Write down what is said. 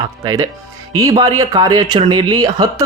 ಆಗ್ತಾ ಇದೆ. ಈ ಬಾರಿಯ ಕಾರ್ಯಾಚರಣೆಯಲ್ಲಿ 10